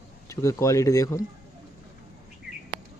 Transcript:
চোখের কোয়ালিটি দেখুন।